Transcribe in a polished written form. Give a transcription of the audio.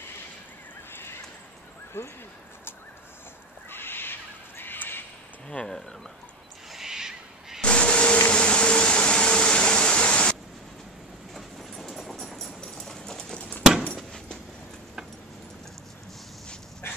Damn.